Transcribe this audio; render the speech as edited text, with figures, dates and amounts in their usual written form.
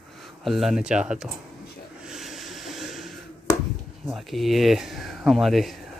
अल्लाह ने चाहा तो। बाकी ये हमारे।